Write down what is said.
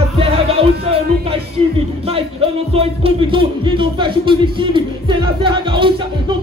Serra Gaúcha eu nunca estive, mas eu não sou Scooby-Doo e não fecho com os Steve. Cê na Serra Gaúcha não.